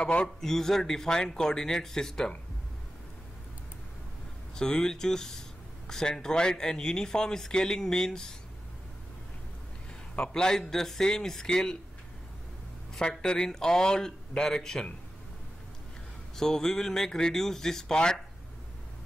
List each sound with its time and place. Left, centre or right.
0.4 s speech: centre
4.6 s speech: centre
10.1 s speech: centre
13.2 s speech: centre
16.3 s speech: centre